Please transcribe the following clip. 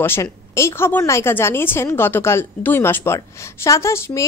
বসেন। এই খবর নায়িকা জানিয়েছেন গতকাল 2 মাস পর 27 মে।